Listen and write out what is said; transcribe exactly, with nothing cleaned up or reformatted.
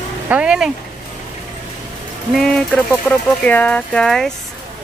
Oh ini nih. Ini kerupuk-kerupuk ya guys.